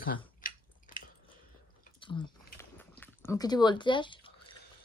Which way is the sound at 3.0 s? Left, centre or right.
Centre.